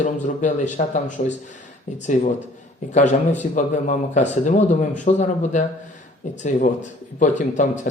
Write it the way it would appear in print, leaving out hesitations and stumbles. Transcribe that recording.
Зробили, і ще там щось. І цей от. І каже, а ми всі баби, мама каже, сидимо, думаємо, що зараз буде. І цей от. І потім там ця